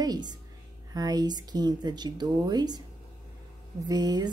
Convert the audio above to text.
Isso. Raiz quinta de 2 vezes.